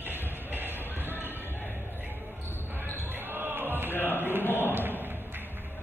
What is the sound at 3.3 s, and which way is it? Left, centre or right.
Music, right.